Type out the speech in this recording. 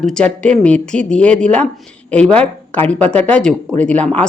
দু চারটে মেথি দিয়ে দিলাম। এইবার কারি পাতাটা যোগ করে দিলাম।